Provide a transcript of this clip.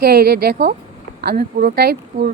এই দেখো আমি পুরোটাই।